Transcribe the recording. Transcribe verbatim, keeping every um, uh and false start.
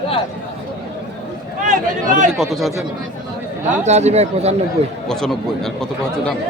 মুরব্বী, কত চাচ্ছেন? দাম চাচ্ছি ভাই পঁচানব্বই। পঁচানব্বই। আর কত পাচ্ছে দাম?